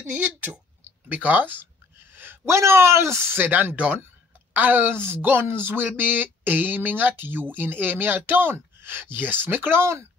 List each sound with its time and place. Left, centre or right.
0.0 s speech: right
2.1 s a sound: right
2.5 s speech: right
3.3 s speech: right
3.7 s speech: right